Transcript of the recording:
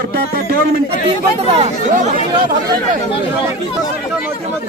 2 minute.